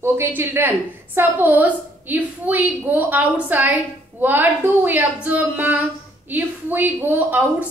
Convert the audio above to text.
Okay children, suppose if we go outside, what do we observe, ma? If we go outside,